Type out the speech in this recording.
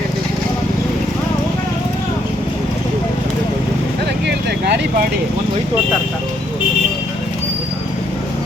ನಾನು ಹಂಗೆ ಹೇಳಿದೆ, ಗಾಡಿ ಬಾಡಿ ಒಂದು ಹೋಯ್ತು ಅಂತ ಅರ್ಥ.